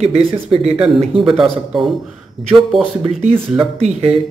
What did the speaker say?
के बेसिस पे डेटा नहीं बता सकता हूं। जो पॉसिबिलिटीज लगती है।